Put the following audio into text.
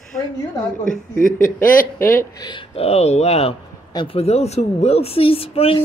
Spring, you're not going to see. Oh, wow. And for those who will see spring